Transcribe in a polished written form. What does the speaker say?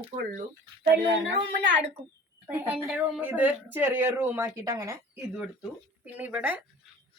ഉള്ളൂ. പെണ്ണിന്റെ റൂം ഞാൻ എടുക്കും, എന്റെ റൂം. ഇത് ചെറിയൊരു റൂമാക്കിയിട്ട് അങ്ങനെ ഇതും എടുത്തു. പിന്നെ ഇവിടെ.